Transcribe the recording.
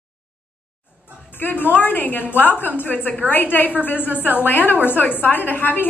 Good morning and welcome to It's a Great Day for Business Atlanta. We're so excited to have you